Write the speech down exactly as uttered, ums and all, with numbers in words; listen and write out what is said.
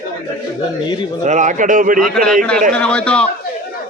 Sir, ಆ ಕಡೆ ಹೋಗ್ಬೇಡಿ, ಈ ಕಡೆ, ಈ ಕಡೆ. ಹೋಯ್ತು.